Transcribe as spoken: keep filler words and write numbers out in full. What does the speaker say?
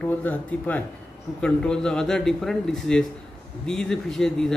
The Hathi Pai, to control the other different diseases. These fishes, these.